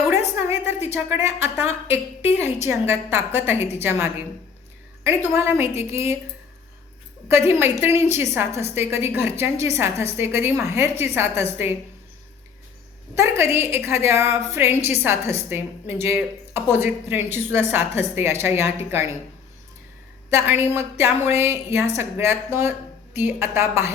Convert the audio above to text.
एवढंच नव्हे तर तिच्याकडे आता एकटी राहायची अंगात ताकद आहे तिच्या मागे. आणि तुम्हाला माहिती आहे की कधी मैत्रिणींची साथ असते, कधी घरच्यांची साथ असते, कधी माहेरची साथ असते, तर कधी एखाद्या फ्रेंडची साथ असते, म्हणजे अपोजिट फ्रेंडची सुद्धा साथ असते अशा या ठिकाणी. तर आणि मग त्यामुळे ह्या सगळ्यातनं ती आता बाहेर.